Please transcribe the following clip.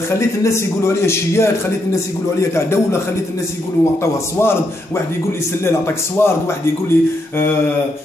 خليت الناس يقولوا عليا شيات، خليت الناس يقولوا عليا تاع دولة، خليت الناس يقولوا عطاوها صوارد، واحد يقول لي سلال عطاك صوارد، واحد يقول لي.